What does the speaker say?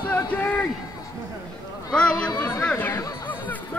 King!